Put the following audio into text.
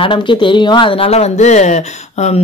மேடம்க்கே தெரியும். அதனால வந்து.